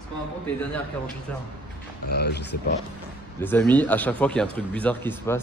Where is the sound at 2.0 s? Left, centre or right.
Left.